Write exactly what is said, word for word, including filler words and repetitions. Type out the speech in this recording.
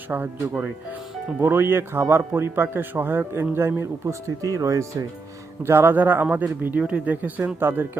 সাহায্য করে। বড়ইয়ে খাবার পরিপাকে সহায়ক এনজাইমের উপস্থিতি রয়েছে। যারা যারা আমাদের ভিডিওটি দেখেছেন, তাদেরকে।